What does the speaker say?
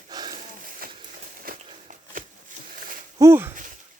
Whew.